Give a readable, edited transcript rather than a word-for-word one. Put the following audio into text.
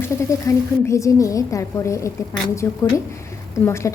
মশলাটাকে খানিকক্ষণ ভেজে নিয়ে তারপরে এতে পানি যোগ করে মশলাটা।